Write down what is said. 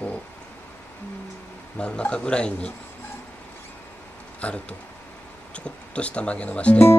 う真ん中ぐらいにあると、ちょこっとした曲げ伸ばしで。